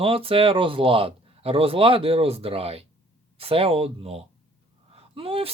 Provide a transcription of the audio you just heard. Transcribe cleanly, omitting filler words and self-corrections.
Це розлад. Розлад і роздрай. Все одно. Ну і